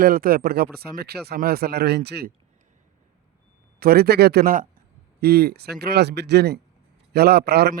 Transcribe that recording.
ఎప్పటికప్పుడు సమీక్షా సమావేశాలు నిర్వహించి త్వరితగతిన ఈ శంకరవిలాస్ బ్రిడ్జిని ఎలా ప్రారంభించాలి.